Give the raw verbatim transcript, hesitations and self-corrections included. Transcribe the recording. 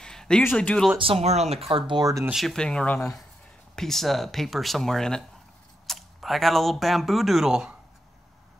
They usually doodle it somewhere on the cardboard in the shipping or on a piece of paper somewhere in it. But I got a little bamboo doodle.